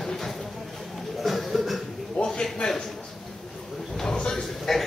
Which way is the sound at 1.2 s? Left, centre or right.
Centre.